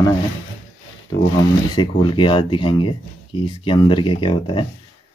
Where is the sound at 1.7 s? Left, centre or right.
Centre.